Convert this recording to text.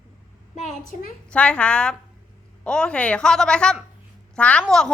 8ใช่ไหม ใช่ครับ โอเค ข้อต่อไปครับ3บวก